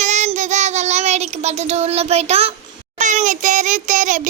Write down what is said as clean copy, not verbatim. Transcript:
இருந்தது. அதெல்லாம் வேடிக்கை பார்த்துட்டு உள்ளே போயிட்டோம். பாருங்க தேர் தேர் எப்படி.